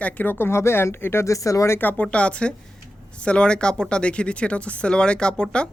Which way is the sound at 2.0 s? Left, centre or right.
Left.